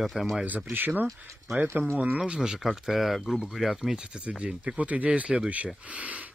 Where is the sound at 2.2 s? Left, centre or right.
Centre.